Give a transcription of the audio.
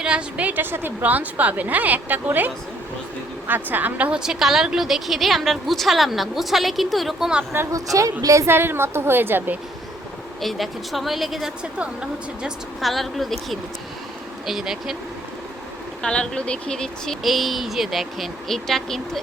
আসবে, এটার সাথে ব্রঞ্জ পাবেন, হ্যাঁ, একটা করে। আচ্ছা, আমরা হচ্ছে কালারগুলো দেখিয়ে দিই, আমরা আর গুছালাম না, গুছালে কিন্তু এরকম আপনার হচ্ছে ব্লেজারের মতো হয়ে যাবে। এই দেখেন, সময় লেগে যাচ্ছে তো আমরা হচ্ছে জাস্ট কালারগুলো দেখিয়ে দিচ্ছি। এই যে দেখেন, কালারগুলো দেখিয়ে দিচ্ছি। এই যে দেখেন, এটা কিন্তু।